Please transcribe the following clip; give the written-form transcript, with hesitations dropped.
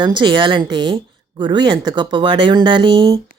చేయాలంటే గురువు ఎంత గొప్పవాడై ఉండాలి.